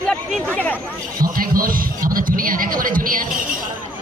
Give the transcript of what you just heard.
অক্ষয় ঘোষ আমাদের জুনিয়র, একেবারে জুনিয়র।